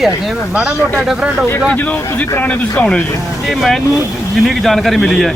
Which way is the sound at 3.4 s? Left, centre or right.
Centre.